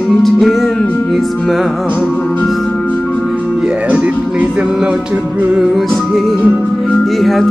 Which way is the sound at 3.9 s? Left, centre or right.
Centre.